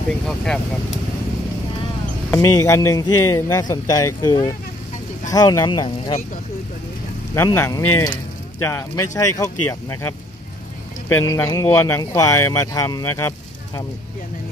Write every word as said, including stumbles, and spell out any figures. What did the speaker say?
ปิ้งข้าวแคบครับ มีอีกอันหนึ่งที่น่าสนใจคือ ข้าวน้ำหนังครับ น้ำหนังนี่จะไม่ใช่ข้าวเกรียบนะครับ เป็นหนังวัวหนังควายมาทำนะครับทำ